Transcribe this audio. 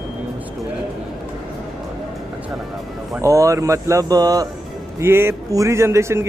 New story थी और अच्छा लगा, मतलब वन। और मतलब ये पूरी जनरेशन के।